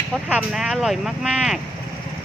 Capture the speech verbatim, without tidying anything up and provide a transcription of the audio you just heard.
เขาทำนะ อร่อยมากๆ